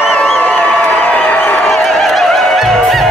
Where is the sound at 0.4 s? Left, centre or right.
Centre.